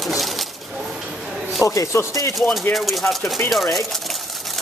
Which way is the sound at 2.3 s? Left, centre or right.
Centre.